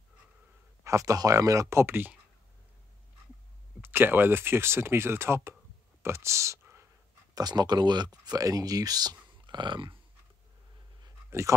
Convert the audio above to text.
have the height. I mean, I'd probably get away with a few centimetres at the top, but that's not going to work for any use. And you can't.